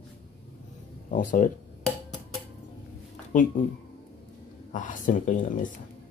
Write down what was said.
Vamos a ver. Uy, uy. Ah, se me cayó en la mesa.